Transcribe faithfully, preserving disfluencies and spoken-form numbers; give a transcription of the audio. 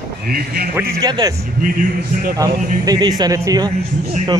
Where did you get this? Um, they, they sent it to you? Yeah, from